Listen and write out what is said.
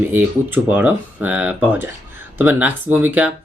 এই উচ্চ পাওয়ারও পাওয়া যায়। তবে নাক্স ভূমিকা।